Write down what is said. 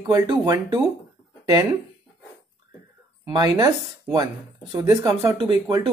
Equal to 1 to 10 minus 1. So this comes out to be equal to